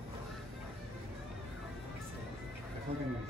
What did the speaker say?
선생님.